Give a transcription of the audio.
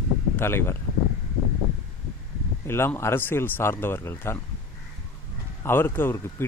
தலைவர். எல்லாம் அரசியல் சார்ந்தவர்கள்தான். அவருக்கு.